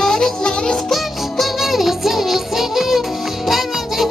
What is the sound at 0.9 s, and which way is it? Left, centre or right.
Music, centre.